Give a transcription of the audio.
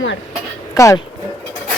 কার?